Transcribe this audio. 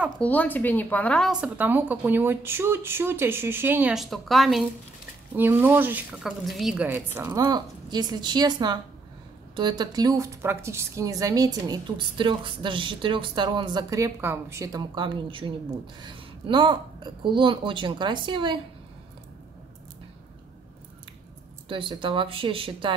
Кулон тебе не понравился, потому как у него чуть-чуть ощущение, что камень немножечко как двигается. Но, если честно, то этот люфт практически незаметен. И тут с трех, даже с четырех сторон закрепка, вообще этому камню ничего не будет. Но кулон очень красивый. То есть это вообще, считай,